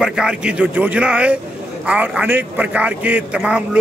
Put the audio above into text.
प्रकार की जो योजना है और अनेक प्रकार के तमाम लोग।